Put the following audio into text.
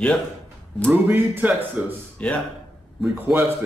Yep. Ruby, Texas. Yeah. Requested.